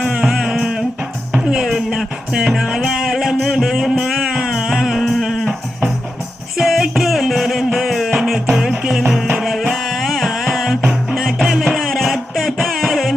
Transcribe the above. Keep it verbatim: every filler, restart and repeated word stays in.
நீங்க இல்லாம நான் வாழ முடியுமா? சேற்றிலிருந்து என்னை தூக்கினீரையா. நாற்றமெல்லாம் ரத்தத்தாலே.